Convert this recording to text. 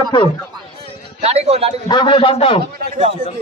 গোলগুলো ডাক দাও।